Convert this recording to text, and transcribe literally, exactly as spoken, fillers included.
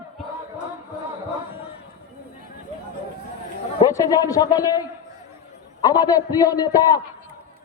বসে যান সকলেই। আমাদের প্রিয় নেতা।